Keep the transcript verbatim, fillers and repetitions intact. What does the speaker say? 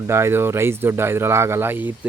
ಇದು ರೈಸ್ ದೊಡ್ಡ, ಇದ್ರಲ್ಲಿ ಆಗಲ್ಲ. ಈ.